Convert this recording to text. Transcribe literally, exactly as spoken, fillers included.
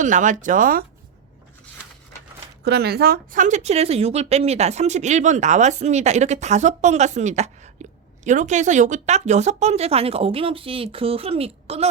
나왔죠. 그러면서 삼십칠에서 육을 뺍니다. 삼십일 번 나왔습니다. 이렇게 다섯 번 갔습니다. 이렇게 해서 여기 딱 여섯 번째 가니까 어김없이 그 흐름이 끊어.